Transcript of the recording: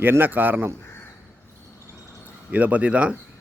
என்ன காரணம்? இதை பற்றி தான்.